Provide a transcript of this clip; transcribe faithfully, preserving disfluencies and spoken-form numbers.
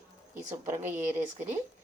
ఈ శుభ్రంగా ఏరేసుకుని.